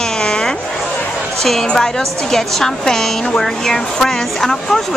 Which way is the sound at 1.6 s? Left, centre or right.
Centre.